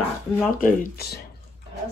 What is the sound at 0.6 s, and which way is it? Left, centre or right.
Speech, left.